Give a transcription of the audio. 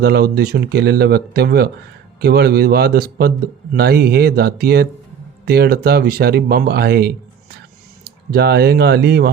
उद्देशून केलेलं वक्तव्य केवळ विवादास्पद नाही, हे जातीय तेढीचा विषारी बंब आहे. जाएगा अली.